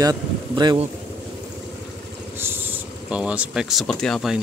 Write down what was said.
Lihat brewok bawa spek seperti apa ini.